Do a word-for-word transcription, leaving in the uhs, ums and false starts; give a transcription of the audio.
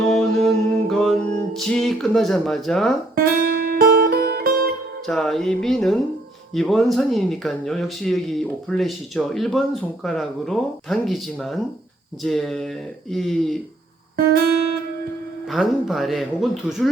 오는 건지 끝나자마자 자, 이 미는 이 번 선이니까요. 역시 여기 오 플랫이죠. 일 번 손가락으로 당기지만 이제 이 반발에 혹은 두 줄.